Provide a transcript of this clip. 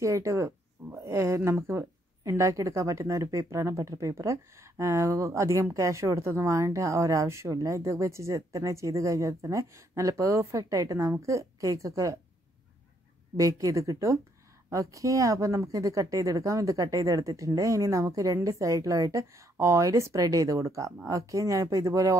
ആയിട്ട് നമുക്ക് ഉണ്ടാക്കിയെടുക്കാൻ പറ്റുന്ന ഒരു പേപ്പറാണ് ബട്ടർ പേപ്പർ. അധികം ക്യാഷ് കൊടുത്തൊന്നും വാങ്ങേണ്ട ഒരാവശ്യമില്ല. ഇത് വെച്ച് തന്നെ ചെയ്ത് കഴിഞ്ഞാൽ തന്നെ നല്ല പെർഫെക്റ്റായിട്ട് നമുക്ക് കേക്കൊക്കെ ബേക്ക് ചെയ്ത് കിട്ടും. ഓക്കെ, അപ്പോൾ നമുക്കിത് കട്ട് ചെയ്തെടുക്കാം. ഇത് കട്ട് ചെയ്തെടുത്തിട്ടുണ്ട്. ഇനി നമുക്ക് രണ്ട് സൈഡിലായിട്ട് ഓയിൽ സ്പ്രെഡ് ചെയ്ത് കൊടുക്കാം. ഓക്കെ, ഞാനിപ്പോൾ ഇതുപോലെ.